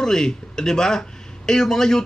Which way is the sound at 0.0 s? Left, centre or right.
Centre.